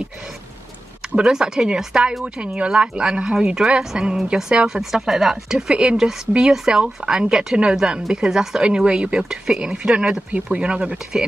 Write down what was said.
But don't start changing your style, changing your life and how you dress and yourself and stuff like that. To fit in, just be yourself and get to know them, because that's the only way you'll be able to fit in. If you don't know the people, you're not going to be able to fit in.